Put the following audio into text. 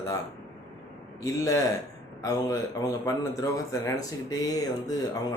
இல்லை அவங்க பண்ண துரோகத்தை நினச்சிக்கிட்டே வந்து அவங்க.